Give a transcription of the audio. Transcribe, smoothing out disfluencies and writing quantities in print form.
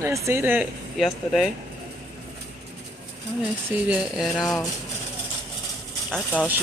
I didn't see that yesterday. I didn't see that at all. I thought she